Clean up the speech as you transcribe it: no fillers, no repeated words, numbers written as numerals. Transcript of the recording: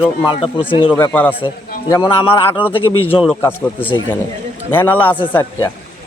মালটা প্রসেসিংয়েরও ব্যাপার আছে। যেমন আমার 18 থেকে 20 জন লোক কাজ করতেছে এখানে, ভ্যানালা আছে 4টা।